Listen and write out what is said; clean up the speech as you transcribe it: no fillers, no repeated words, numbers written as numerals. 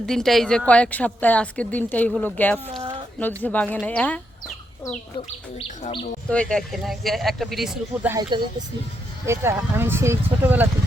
দিনটাই যে কয়েক সপ্তাহে আজকের দিনটাই হলো গ্যাপ, নদীতে ভাঙে নাই। হ্যাঁ, তো এই দেখেন যে একটা ব্রিজের উপর দিয়ে হাইটা যেতেছি, এটা আমি সেই ছোটবেলা থেকে।